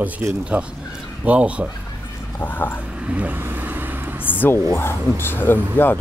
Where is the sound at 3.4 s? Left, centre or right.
Right.